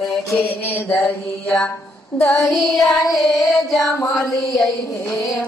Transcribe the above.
के दहिया दहिया हे जमलियै हे।